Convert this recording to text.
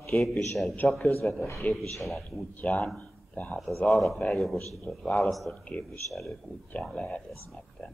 Csak közvetett képviselet útján, tehát az arra feljogosított választott képviselők útján lehet ezt megtenni.